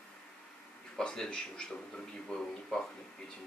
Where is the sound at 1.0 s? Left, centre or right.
Centre.